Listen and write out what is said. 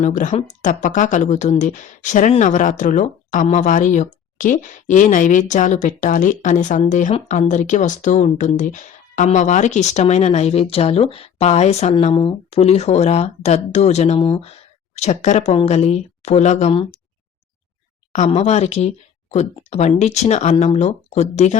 అనుగ్రహం తప్పక కలుగుతుంది. శరన్నవరాత్రులో అమ్మవారి యొక్క ఏ నైవేద్యాలు పెట్టాలి అనే సందేహం అందరికీ వస్తూ ఉంటుంది. అమ్మవారికి ఇష్టమైన నైవేద్యాలు పాయసన్నము, పులిహోర, దద్దోజనము, చక్కెర పొంగలి, పులగం. అమ్మవారికి వండిచ్చిన అన్నంలో కొద్దిగా